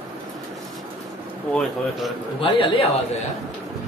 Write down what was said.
ओए होए होए होए। तुम्हारी अलग आवाज है यार।